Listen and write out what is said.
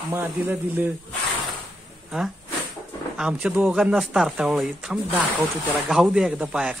मादीला दिलं. हा, आमच्या दोघांनाच तारतावळ. थांब, दाखवतो त्याला, घाऊ दे एकदा पाया.